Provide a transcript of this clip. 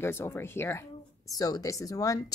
Over here. So this is 1,